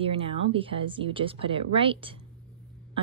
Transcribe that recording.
Now because you just put it right.